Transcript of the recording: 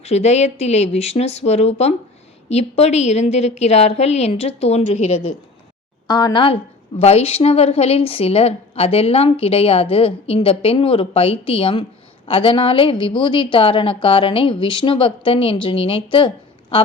ஹிருதயத்திலே விஷ்ணு ஸ்வரூபம் இப்படி இருந்திருக்கிறார்கள் என்று தோன்றுகிறது. ஆனால் வைஷ்ணவர்களில் சிலர் அதெல்லாம் கிடையாது, இந்த பெண் ஒரு பைத்தியம், அதனாலே விபூதி தாரணக்காரனை விஷ்ணு பக்தன் என்று நினைத்து.